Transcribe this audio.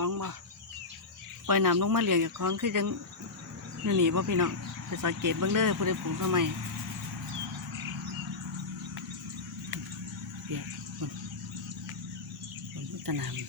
องบ่ ปล่อยน้ำลงมาเลี้ยงเจ้าของคือจั่งอยู่นี่บ่พี่น้อง ไปสังเกตเบิ่งเด้อ ผู้ใดปลูกหน่อไม้ เปียก พุ่น พุ่น มีแต่น้ำ